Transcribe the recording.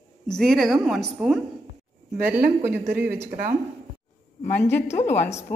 ஜீரகம் 1 ஸ்பூன், வெல்லம் கொஞ்சம் துருவி வச்சுக்கலாம், மஞ்சத்தூள் 1 ஸ்பூன்.